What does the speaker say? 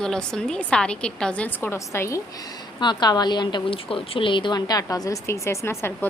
వస్తుంది. సారీకి టజల్స్ కూడా వస్తాయి. కావాలి అంటే ఉంచుకోవచ్చు, లేదు అంటే ఆ టజల్స్ తీసేసినా సరిపోతుంది.